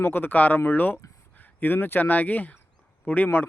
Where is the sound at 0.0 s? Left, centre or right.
Left.